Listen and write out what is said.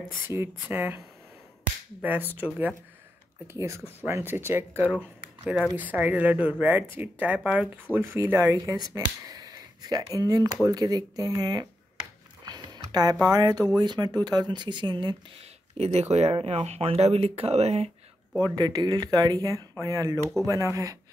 Seats हैं, best हो गया। बाकी इसको फ्रंट से चेक करो, फिर आप इस साइड वाला door, red seat type R की फुल फील आ रही है इसमें। इसका इंजन खोल के देखते हैं, टाइप are है तो वही इसमें 2000 cc engine. ये देखो यार, यहाँ होंडा भी लिखा हुआ है, बहुत डिटेल्ड गाड़ी है और यहाँ लोगो बना है।